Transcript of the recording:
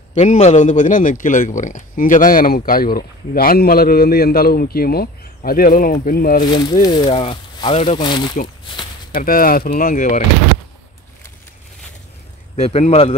பெண் மலர் வந்து பார்த்திங்கன்னா இந்த கீழே இருக்க பாருங்க, இங்கே தான் நமக்கு காய் வரும். இது ஆண் மலர் வந்து எந்த அளவு முக்கியமோ அதே அளவு நம்ம பெண் மலருக்கு வந்து அதை விட கொஞ்சம் முக்கியம். கரெக்டாக சொல்லணும்னா இங்கே பாருங்க, இந்த பெண் மலர்.